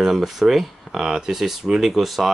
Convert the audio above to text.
Number 3, this is really good size.